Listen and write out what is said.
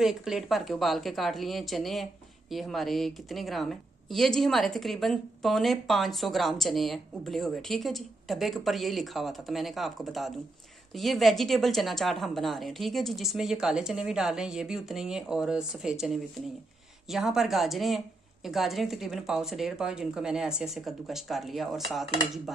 एक प्लेट भर के उबाल के काट लिए हैं। चने हैं ये हमारे कितने ग्राम है? ये जी हमारे तकरीबन 475 ग्राम चने हैं उबले हुए, ठीक है जी। डब्बे के ऊपर यही लिखा हुआ था तो मैंने कहा आपको बता दूं। तो ये वेजिटेबल चना चाट हम बना रहे हैं, ठीक है जी, जिसमें ये काले चने भी डाल रहे हैं, ये भी उतने ही हैं और सफ़ेद चने भी उतने ही हैं। यहाँ पर गाजरें हैं, ये गाजरें तकरीबन पाव से 1.5 पाव, जिनको मैंने ऐसे ऐसे कद्दूकश कर लिया और साथ ही जी।